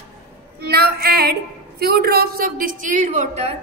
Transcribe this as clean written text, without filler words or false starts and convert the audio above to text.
Now add few drops of distilled water.